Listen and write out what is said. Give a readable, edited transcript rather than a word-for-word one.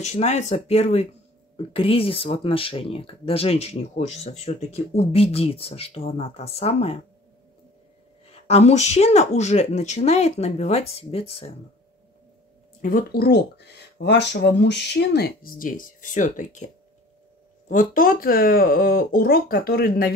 Начинается первый кризис в отношениях, когда женщине хочется все-таки убедиться, что она та самая, а мужчина уже начинает набивать себе цену. И вот урок вашего мужчины здесь все-таки, вот тот урок, который,